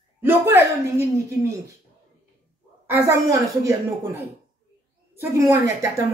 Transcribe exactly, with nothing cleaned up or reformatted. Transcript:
Lokola yo olingi Niki mingi, aza mwana soki ya noko na yo, soki mwana ya tata.